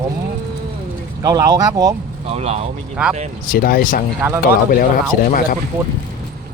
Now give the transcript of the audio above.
ผม เกาเหลาครับผม เกาเหลาไม่กิน ครับ เส้น เสียดายสั่งเกาเหลาไปแล้วนะครับเสียดายมากครับ ปุด